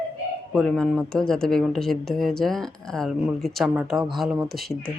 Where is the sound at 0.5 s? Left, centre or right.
Centre.